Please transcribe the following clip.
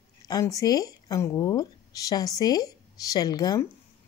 अंग से अंगूर, श से शलगम।